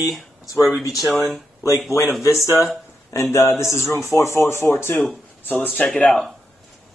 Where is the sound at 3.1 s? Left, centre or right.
Left.